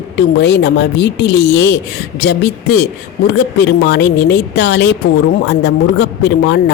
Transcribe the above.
முறை நம்ம வீட்டிலேயே ஜபித்து முருகப்பெருமானை நினைத்தாலே போரும். அந்த முருகப்பெருமான்.